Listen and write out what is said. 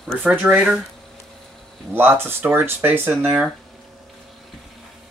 Refrigerator, lots of storage space in there.